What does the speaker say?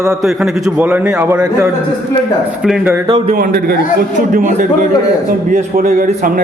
দাদা, তো এখানে কিছু বলার নেই। আবার একটা স্প্লেন্ডার। স্প্লেন্ডার, এটাও ডিমান্ডেড গাড়ি, প্রচুর ডিমান্ডেড গাড়ি, একদম BS 4-এর গাড়ি, সামনে।